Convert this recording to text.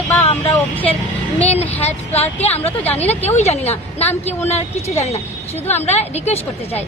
বা আমরা অফিসের মেন হেড ক্লার্ককে আমরা তো জানি না, কেউই জানি না নাম কি ওনার, কিছু জানি না। শুধু আমরা রিকোয়েস্ট করতে চাই।